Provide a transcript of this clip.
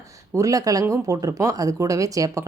உருளைக்கிழங்கும் போட்டிருப்போம், அது கூடவே சேப்ப.